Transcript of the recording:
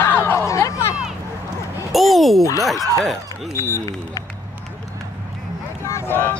Oh, nice catch. Hey.